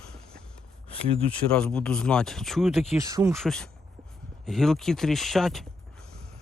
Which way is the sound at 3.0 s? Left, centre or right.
Centre.